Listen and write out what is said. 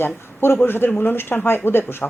যান। পুর পরিষদের মূল অনুষ্ঠান হয় উদয়পুর শহরে।